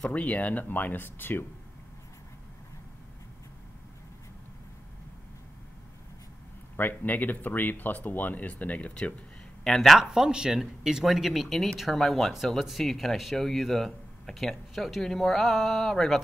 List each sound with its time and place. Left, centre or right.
0.1 s speech: left
6.8 s speech: left
9.7 s speech: centre
10.0 s speech: centre